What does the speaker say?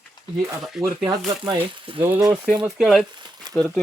ही आता वरती हात जात नाही, जवळजवळ सेमच केळ आहेत. तर.